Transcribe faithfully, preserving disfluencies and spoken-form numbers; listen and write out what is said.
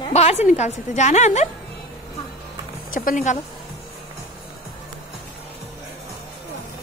बाहर से निकाल सकते। जाना है अंदर? चप्पल निकालो।